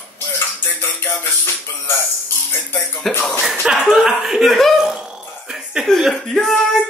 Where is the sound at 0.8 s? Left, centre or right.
Left.